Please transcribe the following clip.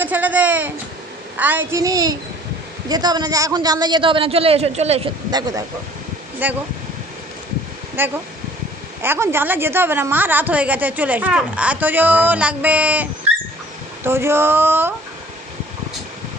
ছেড়ে দে, আয় চিনি, যেতে হবে না এখন, জানলা যেতে হবে না, চলে এসো চলে এসো। দেখো দেখো দেখো দেখো, এখন জানলা যেতে হবে না মা, রাত হয়ে গেছে, চলে এসো। আর তোজো লাগবে, তোজো।